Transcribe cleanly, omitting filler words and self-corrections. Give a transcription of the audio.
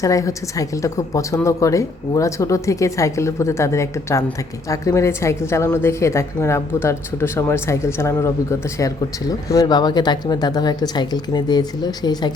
বাচ্চারাই হচ্ছে সাইকেলটা খুব পছন্দ করে। ওরা ছোট থেকে সাইকেলের প্রতি তাদের একটা টান থাকে। তাকরিমের এই সাইকেল চালানো দেখে তাকরিমের আব্বু তার ছোট সময়ের সাইকেল চালানোর অভিজ্ঞতা শেয়ার করছিল। তাকরিমের বাবাকে তাকরিমের দাদাভাই একটা সাইকেল কিনে দিয়েছিল। সেই সাইকেল।